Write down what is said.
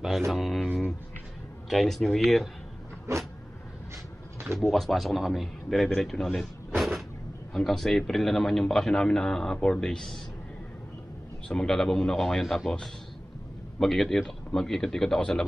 Dahil ng Chinese New Year. So bukas pasok na kami. Dire-diretso na ulit. Hanggang sa April na naman yung bakasyon namin na 4 days. So maglalaba muna ako ngayon tapos mag-ikot-ikot ako sa labas.